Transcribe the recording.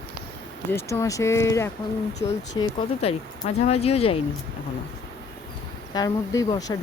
জ্যৈষ্ঠ মাসের এখন চলছে কত তারিখ, মাঝামাঝিও যায়নি এখনও, তার মধ্যেই বর্ষা।